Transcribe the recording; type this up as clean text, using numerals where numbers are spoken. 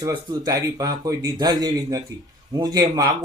વસ્તુ તારી પાસે કોઈ દીધા જેવી જ નથી. હું જે માગું.